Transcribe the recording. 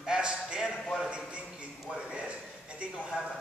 Ask them what they think what it is, and they don't have an